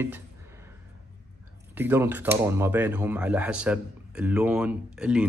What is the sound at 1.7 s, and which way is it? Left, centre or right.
Speech, centre.